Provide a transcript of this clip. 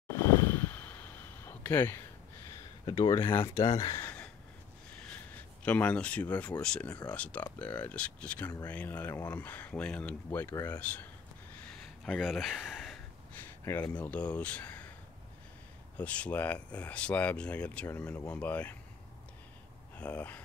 Okay, a door and a half done. Don't mind those 2x4s sitting across the top there. I just kind of rain and I didn't want them laying in the wet grass. I gotta mill those slabs, and I gotta turn them into 1 by.